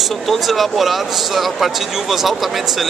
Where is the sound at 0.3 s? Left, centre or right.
Centre.